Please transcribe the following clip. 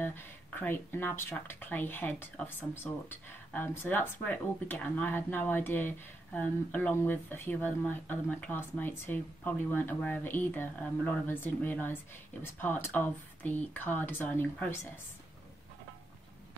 Create an abstract clay head of some sort. So that's where it all began. I had no idea, along with a few of my classmates who probably weren't aware of it either. A lot of us didn't realise it was part of the car designing process.